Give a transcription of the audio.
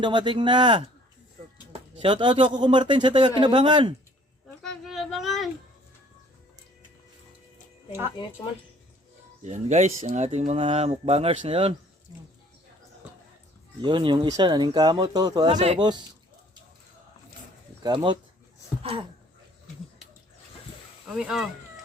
Dumating na. Shout out ko Coco Martin sa taga Kinabhangan. Kinabangan. Init man. Yan guys, ang ating mga mukbangers ngayon. Yun, yung isa, naning kamot to, tuwa sa ubos. Kamot. Ami oh.